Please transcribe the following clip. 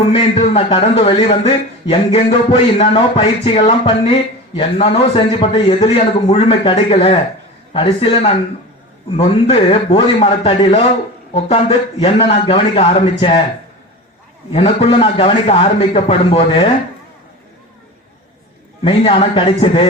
உண்மை என்று நான் கடந்து வெளி வந்து எங்கெங்க போய் என்னென்னோ பயிற்சிகள்லாம் பண்ணி என்னென்னோ செஞ்சு பட்டு எதுலயும் எனக்கு முழுமை கிடைக்கல. கடைசியில நான் நொந்து போதி மரத்தடியில உட்காந்து என்ன நான் கவனிக்க ஆரம்பிச்சேன். எனக்குள்ள நான் கவனிக்க ஆரம்பிக்கப்படும் போது மெய்ஞானம் கிடைச்சது.